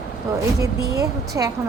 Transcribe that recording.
তো এই যে দিয়ে হচ্ছে এখন।